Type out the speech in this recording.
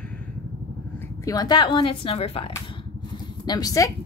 If you want that one, it's number 5. Number 6.